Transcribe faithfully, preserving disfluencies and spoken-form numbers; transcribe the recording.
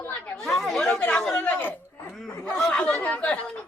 বড় করে আগুন লাগে। ও, আগুন।